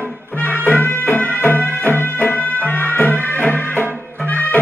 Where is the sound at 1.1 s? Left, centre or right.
Left.